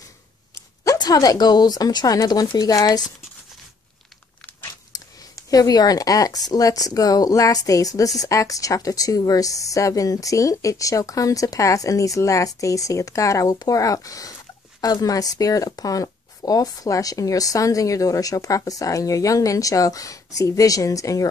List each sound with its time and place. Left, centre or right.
0.9 s speech: left
4.9 s speech: left